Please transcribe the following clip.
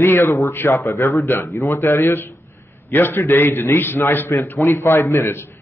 Any other workshop I've ever done. You know what that is? Yesterday, Denise and I spent 25 minutes.